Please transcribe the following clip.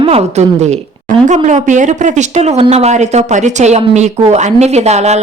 అవుతుంది. సంఘంలో పేరు ప్రతిష్టలు ఉన్న వారితో పరిచయం మీకు అన్ని విధాల.